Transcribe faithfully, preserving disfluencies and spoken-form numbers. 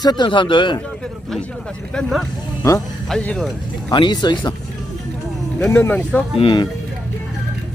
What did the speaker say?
있었던 사람들. 간식은 다 지금 뺐나? 어? 간식은 아니, 있어, 있어. 몇몇만 있어? 음.